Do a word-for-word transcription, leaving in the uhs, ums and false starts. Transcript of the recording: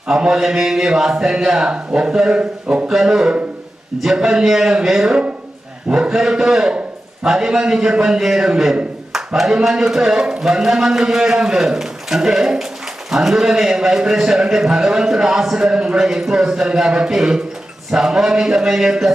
అమూల్యమైంది. వాస్తవంగా ఒక్కరు ఒక్కరు జపం చేయడం వేరు, ఒక్కరితో పది మంది జపం చేయడం వేరు, పది మందితో వంద మంది చేయడం వేరు. అంటే అందులోనే వైబ్రేషన్ అంటే భగవంతుడు ఆశీర్వాదం కూడా ఎక్కువ వస్తుంది. కాబట్టి సామూహికమైన యొక్క.